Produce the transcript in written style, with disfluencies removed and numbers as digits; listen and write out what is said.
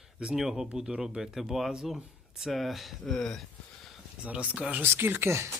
З нього буду робити базу. Це зараз скажу скільки.